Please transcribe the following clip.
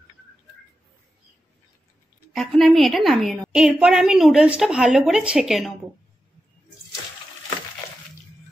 এখন আমি এটা নামিয়ে নেব। এরপর আমি নুডলসটা ভালো করে ছেঁকে নেব।